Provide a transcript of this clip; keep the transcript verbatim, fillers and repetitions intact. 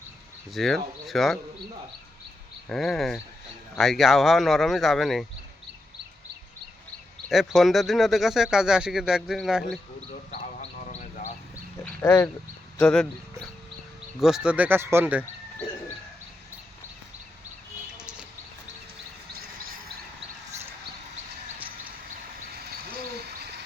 জুয়েল, সোহাগ। হ্যাঁ, আজকে আবহাওয়া নরমই যাবে নি। এই ফোন দে দিন ওদের কাছে, কাজে আসি কি দেখ দিন, না আসলে এই তোদের গোস্তদের কাছে ফোন দে।